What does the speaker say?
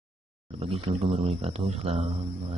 Bagi. Assalamualaikum warahmatullahi wabarakatuh. Selamat.